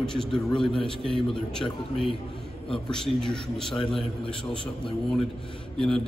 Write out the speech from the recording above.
Coaches did a really nice game of their check with me procedures from the sideline when they saw something they wanted. You know,